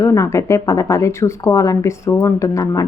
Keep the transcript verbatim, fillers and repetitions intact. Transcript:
నాకైతే పదే పదే చూసుకోవాలనిపిస్తూ ఉంటుంది అనమాట.